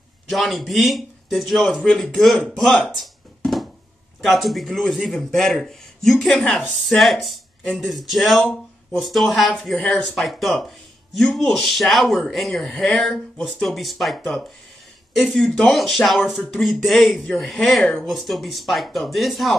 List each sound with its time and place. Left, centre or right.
0.3 s speech: centre
3.0 s a sound: centre
4.2 s speech: centre
9.8 s speech: centre
10.1 s speech: centre
12.6 s speech: centre
13.1 s speech: centre